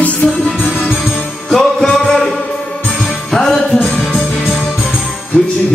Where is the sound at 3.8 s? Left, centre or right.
Left.